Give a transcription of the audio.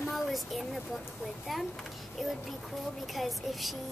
Was in the book with them, it would be cool because if she